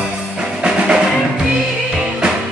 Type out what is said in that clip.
(no speech)